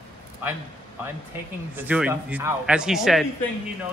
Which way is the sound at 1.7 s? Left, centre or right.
Centre.